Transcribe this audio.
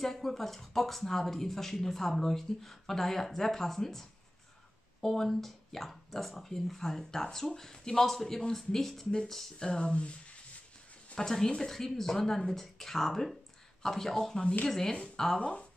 Sehr cool, weil ich auch Boxen habe, die in verschiedenen Farben leuchten. Von daher sehr passend. Und ja, das auf jeden Fall dazu. Die Maus wird übrigens nicht mit Batterien betrieben, sondern mit Kabel. Habe ich auch noch nie gesehen, aber